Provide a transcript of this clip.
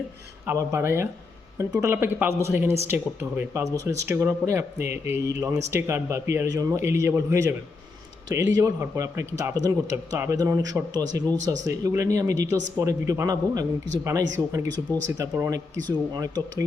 আবার বাড়াইয়া, মানে টোটাল আপনাকে 5 বছর এখানে স্টে করতে হবে। 5 বছর স্টে করার পরে আপনি এই long stay card বা পিআরের জন্য এলিজেবল হয়ে যাবেন। তো এলিজেবল হওয়ার পর আপনাকে কিন্তু আবেদন করতে হবে। তো আবেদন অনেক শর্ত আছে, রুলস আছে, এগুলো নিয়ে আমি ডিটেলস পরে ভিডিও বানাবো এবং কিছু বানাইছি, ওখানে কিছু বলছি, তারপর অনেক কিছু অনেক তথ্য।